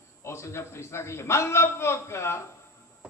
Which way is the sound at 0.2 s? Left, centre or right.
Left.